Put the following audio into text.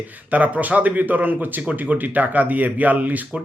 তারা প্রসাদ বিতরণ করছে কোটি কোটি টাকা দিয়ে, 42 কোটি।